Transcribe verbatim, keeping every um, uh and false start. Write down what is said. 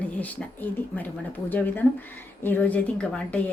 చేసిన. ఇది మరి మన పూజా విధానం. ఈరోజైతే ఇంకా వంట.